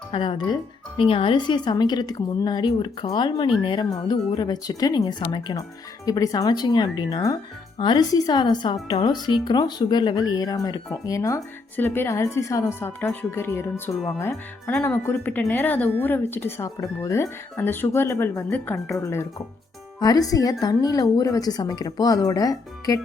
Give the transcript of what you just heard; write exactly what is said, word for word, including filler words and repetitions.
அதாவது நீங்கள் அரிசியை சமைக்கிறதுக்கு முன்னாடி ஒரு கால் மணி நேரமாவது ஊற வச்சுட்டு நீங்கள் சமைக்கணும். இப்படி சமைச்சிங்க அப்படின்னா அரிசி சாதம் சாப்பிட்டாலும் சீக்கிரம் சுகர் லெவல் ஏறாமல் இருக்கும். ஏன்னா சில பேர் அரிசி சாதம் சாப்பிட்டா சுகர் ஏறும்னு சொல்லுவாங்க. ஆனால் நம்ம குறிப்பிட்ட நேரம் அதை ஊற வச்சுட்டு சாப்பிடும்போது அந்த சுகர் லெவல் வந்து கண்ட்ரோலில் இருக்கும். அரிசியை தண்ணியில் ஊற வச்சு சமைக்கிறப்போ அதோட கெட்ட